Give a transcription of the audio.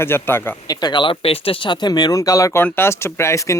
1000 টাকা। একটা কালার পেস্টের সাথে maroon colour contrast, price কিন্তু।